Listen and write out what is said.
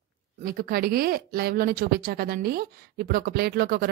మీకు కడిగి లైవ్లోనే చూపించా కదండి. ఇప్పుడు ఒక ప్లేట్లోకి ఒక